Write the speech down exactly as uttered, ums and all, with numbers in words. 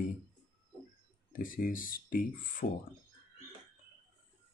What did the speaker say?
This is T four.